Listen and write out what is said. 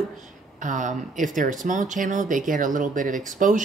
If they're a small channel, they get a little bit of exposure.